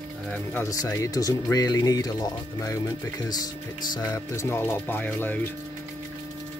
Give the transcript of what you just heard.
As I say, it doesn't really need a lot at the moment because it's there's not a lot of bioload.